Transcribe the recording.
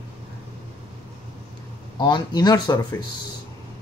On inner surface.